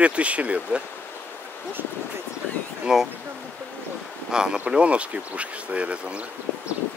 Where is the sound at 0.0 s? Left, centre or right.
Right.